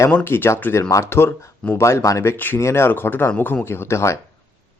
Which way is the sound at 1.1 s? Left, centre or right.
Left.